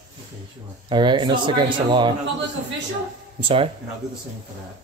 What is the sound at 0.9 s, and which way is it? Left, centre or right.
Speech, centre.